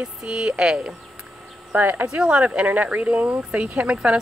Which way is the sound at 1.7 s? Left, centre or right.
Right.